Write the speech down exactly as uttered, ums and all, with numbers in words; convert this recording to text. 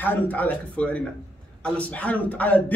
Subxaana watacaala ka fogaanina. Alla subxaana watacaala.